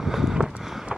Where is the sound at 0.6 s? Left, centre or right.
Centre.